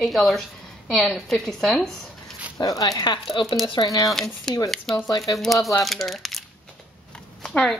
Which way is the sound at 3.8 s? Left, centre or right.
Left.